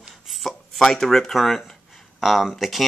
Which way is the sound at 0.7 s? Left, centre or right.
Centre.